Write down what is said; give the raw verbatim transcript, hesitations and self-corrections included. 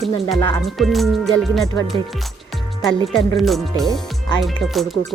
ఉందండి. అలా అనుకోగలిగినటువంటి తల్లిదండ్రులు ఉంటే ఆ ఇంట్లో కొడుకు.